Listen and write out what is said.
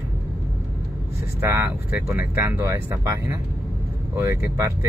Se está usted conectando a esta página o de qué parte.